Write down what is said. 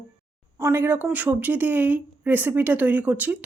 অনেক রকম সবজি দিয়ে এই রেসিপিটা তৈরি করছি।